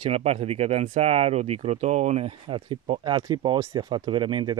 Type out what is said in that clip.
Nella parte di Catanzaro, di Crotone, altri posti ha fatto veramente